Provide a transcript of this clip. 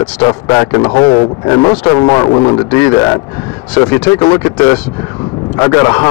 Stuff back in the hole, and most of them aren't willing to do that. So if you take a look at this, I've got a